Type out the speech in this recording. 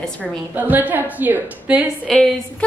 This for me. But look how cute. This is